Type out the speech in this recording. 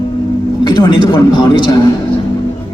ผมคิดว่าวันนี้ทุกคนพอที่จะ